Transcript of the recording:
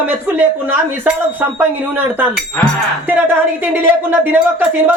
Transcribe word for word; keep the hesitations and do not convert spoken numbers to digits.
మెతుకు లేకున్నా మిసాల సంపంగి నూనె అంటాను. తినటానికి తిండి లేకున్నా దినొక్క సినిమా.